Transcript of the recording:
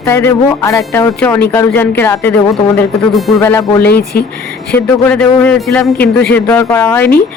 তাই দেবো, আর একটা হচ্ছে অনিকা রুজানকে রাতে দেবো। তোমাদেরকে তো দুপুরবেলা বলেইছি, সেদ্ধ করে দেবো ভেবেছিলাম, কিন্তু সেদ্ধ আর করা হয়নি।